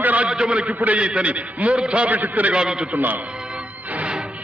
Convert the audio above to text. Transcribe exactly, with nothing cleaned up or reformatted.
రాజ్యమునకిప్పుడే ఇతని మూర్ధాభిషిక్తుని గావించుతున్నాను.